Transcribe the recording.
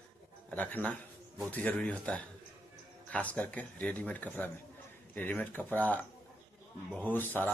रखना बहुत ही ज़रूरी होता है, खास करके रेडीमेड कपड़ा में। रेडीमेड कपड़ा बहुत सारा।